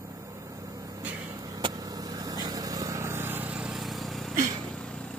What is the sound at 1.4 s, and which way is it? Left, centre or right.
Vehicle, right.